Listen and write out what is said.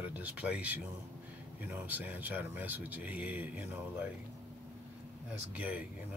To displace you, you know what I'm saying? Try to mess with your head, you know, like, that's gay, you know.